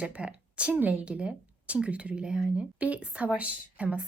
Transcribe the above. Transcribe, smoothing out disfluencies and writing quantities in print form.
Cephe. Çin'le ilgili, Çin kültürüyle yani bir savaş teması.